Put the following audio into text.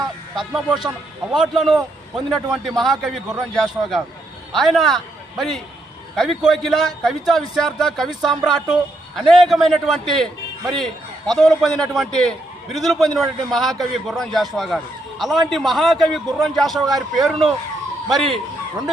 పద్మభూషణ్ అవార్డులను పొందినటువంటి మహాకవి గుర్రం జాషువా గారు. ఆయన మరి కవి కోకిల, కవితా విశారద, కవి సామ్రాటు, అనేకమైనటువంటి మరి పదవులు పొందినటువంటి, బిరుదులు పొందినటువంటి మహాకవి గుర్రం జాషువా గారు. అలాంటి మహాకవి గుర్రం జాషువా గారి పేరును మరి